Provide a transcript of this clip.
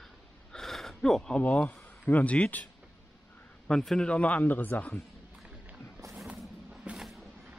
Ja, aber wie man sieht, man findet auch noch andere Sachen.